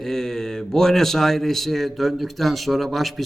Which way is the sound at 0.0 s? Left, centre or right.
Centre.